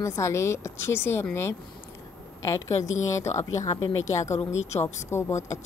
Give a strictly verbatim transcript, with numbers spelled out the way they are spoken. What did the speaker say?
मसाले अच्छे से हमने ऐड कर दिए हैं। तो अब यहाँ पे मैं क्या करूँगी, चॉप्स को बहुत अच्छे।